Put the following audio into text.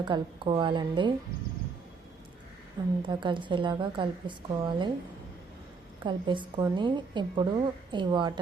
కలుపుకోవాలండి. అంతా కలిసేలాగా కలిపేసుకోవాలి. కలిపేసుకొని ఇప్పుడు ఈ వాటర్.